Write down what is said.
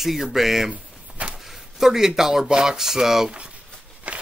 See your band. $38 box, so.